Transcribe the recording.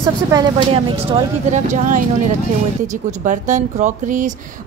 सबसे पहले बढ़े हम एक स्टॉल की तरफ, जहां इन्होंने रखे हुए थे जी कुछ बर्तन, क्रॉकरीज।